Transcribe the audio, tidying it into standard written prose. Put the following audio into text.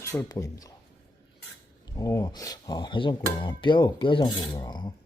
숯불포입니다. 해장국이야. 뼈 해장국이야.